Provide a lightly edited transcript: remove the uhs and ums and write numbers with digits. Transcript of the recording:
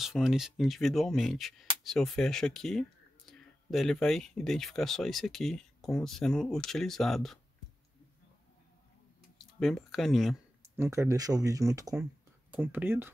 Fones individualmente. Se eu fecho aqui, daí ele vai identificar só esse aqui como sendo utilizado. Bem bacaninha. Não quero deixar o vídeo muito comprido.